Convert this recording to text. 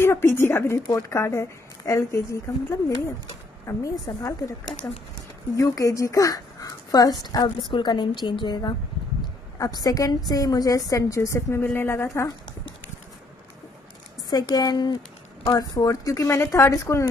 मेरा पीजी का भी रिपोर्ट कार्ड है, एलकेजी का, मतलब मेरी अम्मी ने संभाल के रखा था। यूकेजी का फर्स्ट, अब स्कूल का नेम चेंज होएगा। अब सेकंड से मुझे सेंट जोसेफ में मिलने लगा था, सेकंड और फोर्थ, क्योंकि मैंने थर्ड स्कूल।